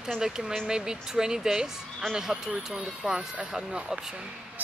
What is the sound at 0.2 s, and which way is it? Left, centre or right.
Speech, centre.